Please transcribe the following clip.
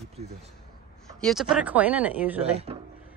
You have to put a coin in it usually.